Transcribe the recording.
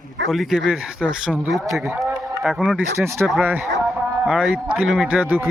হোলি কেভের দর্শন দূর থেকে। এখনও ডিস্টেন্সটা প্রায় 2.5 কিলোমিটার 2।